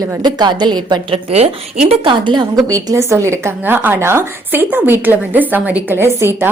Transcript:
வந்து காதல் ஏற்பட்டிருக்கு. இந்த காதல அவங்க வீட்டுல சொல்லிருக்காங்க. ஆனா சீதா வீட்டுல வந்து சம்மதிக்கல. சீதா